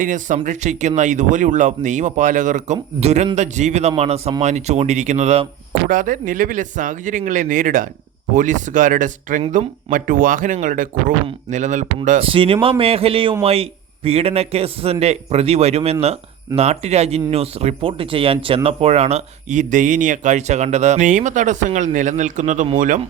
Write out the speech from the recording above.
സംരക്ഷിക്കുന്ന ഇതുപോലെയുള്ള നിയമപാലകർക്കും ദുരന്ത ജീവിതമാണ് സമ്മാനിച്ചുകൊണ്ടിരിക്കുന്നത്. കൂടാതെ നിലവിലെ സാഹചര്യങ്ങളെ നേരിടാൻ പോലീസുകാരുടെ സ്ട്രെങ്തും മറ്റു വാഹനങ്ങളുടെ കുറവും നിലനിൽപ്പുണ്ട്. സിനിമാ മേഖലയുമായി പീഡന കേസിന്റെ പ്രതി വരുമെന്ന് നാട്ടുരാജ്യം ന്യൂസ് റിപ്പോർട്ട് ചെയ്യാൻ ചെന്നപ്പോഴാണ് ഈ ദയനീയ കാഴ്ച കണ്ടത്. നിയമ തടസ്സങ്ങൾ നിലനിൽക്കുന്നത് മൂലം.